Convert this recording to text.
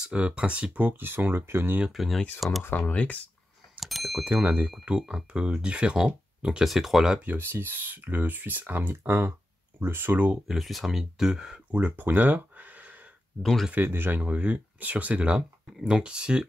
Principaux qui sont le Pioneer, Pioneer X, Farmer, Farmer X. À côté, on a des couteaux un peu différents. Donc il y a ces trois-là, puis il y a aussi le Swiss Army 1 ou le Solo et le Swiss Army 2 ou le Pruner, dont j'ai fait déjà une revue sur ces deux-là. Donc ici,